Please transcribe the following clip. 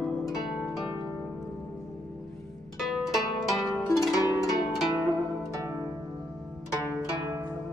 (no speech)